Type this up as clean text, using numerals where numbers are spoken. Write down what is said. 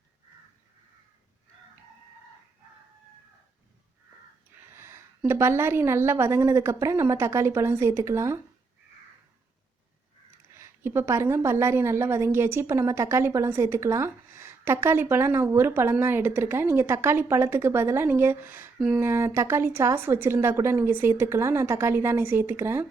இந்த பல்லாரி நல்லா வதங்கினதுக்கப்புறம் நம்ம தக்காளி பழம் சேர்த்துக்கலாம். இப்போ பாருங்கள், பல்லாரி நல்லா வதங்கியாச்சு. இப்போ நம்ம தக்காளி பழம் சேர்த்துக்கலாம். தக்காளி பழம் நான் ஒரு பழம் தான் எடுத்திருக்கேன். நீங்கள் தக்காளி பழத்துக்கு பதிலாக நீங்கள் தக்காளி சாஸ் வச்சுருந்தா கூட நீங்கள் சேர்த்துக்கலாம். நான் தக்காளி தான் சேர்த்துக்கிறேன்.